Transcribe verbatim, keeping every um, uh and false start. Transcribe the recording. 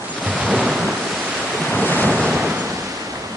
(no speech)